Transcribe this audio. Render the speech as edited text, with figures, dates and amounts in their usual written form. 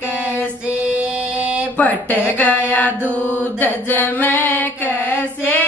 कैसे, फट गया दूध जमे कैसे।